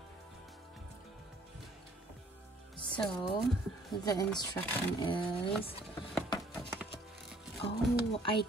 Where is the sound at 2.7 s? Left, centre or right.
Centre.